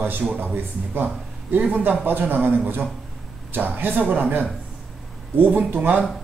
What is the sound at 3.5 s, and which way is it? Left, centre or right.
Speech, right.